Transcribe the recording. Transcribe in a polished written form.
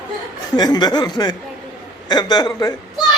എന്താ പറഞ്ഞേ? എന്താ പറഞ്ഞേ?